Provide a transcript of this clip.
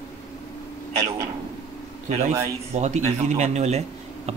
Hello तो guys बहुत ही easily manual है।